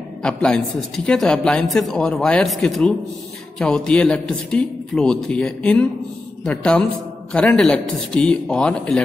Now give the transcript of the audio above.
Appliances. ठीक है, तो अप्लायंसेस और वायर्स के थ्रू क्या होती है, इलेक्ट्रिसिटी फ्लो होती है। In the terms current electricity और।